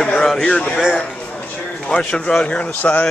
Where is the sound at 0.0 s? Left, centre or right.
Centre.